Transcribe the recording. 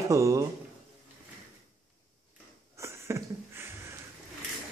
हो।